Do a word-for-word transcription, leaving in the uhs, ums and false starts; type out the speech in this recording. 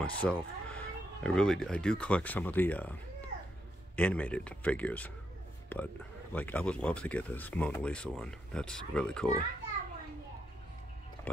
Myself, I really, I do collect some of the uh, animated figures, but like I would love to get this Mona Lisa one. That's really cool. But